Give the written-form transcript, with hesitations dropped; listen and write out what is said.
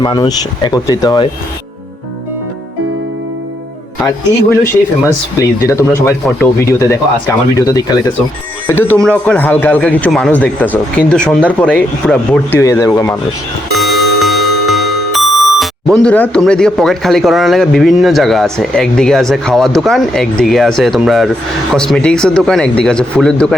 মানুষ একত্রিত হয়। আর এই হইলো সেই ফেমাস প্লেস যেটা তোমরা সবাই ফটো ভিডিওতে দেখো, আজকে আমার ভিডিওতে দেখা লাইতেছো। হয়তো তোমরা এখন হালকা হালকা কিছু মানুষ দেখতেছো, কিন্তু সন্ধ্যার পরে পুরো ভর্তি হয়ে যাবে মানুষ। বন্ধুরা, তোমরা এদিকে পকেট খালি করানোর লাগে বিভিন্ন জায়গা আছে। একদিকে আছে খাওয়ার দোকান, একদিকে আছে তোমরা কসমেটিক্সের দোকান, একদিকে আছে ফুলের দোকান।